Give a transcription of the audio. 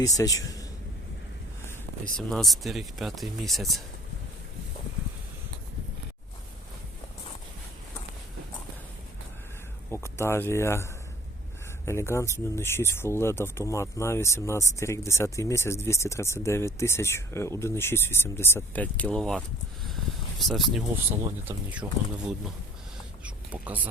Тисяч. 18 рік, 5 місяць. Octavia Elegance 1.6 Full LED автомат на 18 рік, 10 місяць, 239 тисяч, 1.6, 85 кВт. Все в снігу, в салоні там нічого не видно, щоб показати.